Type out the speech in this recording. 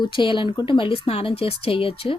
పూజ చేయాలనుకుంటే మళ్ళీ స్నానం చేసి చేయొచ్చు.